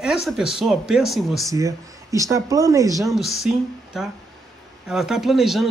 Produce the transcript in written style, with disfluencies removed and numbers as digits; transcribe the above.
Essa pessoa pensa em você, está planejando sim, tá? Ela está planejando.